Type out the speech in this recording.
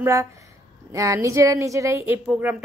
আমরা নিজেরা নিজেরাই এই প্রোগ্রামটা।